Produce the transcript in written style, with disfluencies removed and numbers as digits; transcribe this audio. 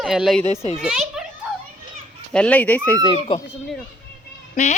ಎಲ್ಲ ಇದೇ ಸೈಜು, ಎಲ್ಲ ಇದೇ ಸೈಜು ಇಟ್ಕೊ.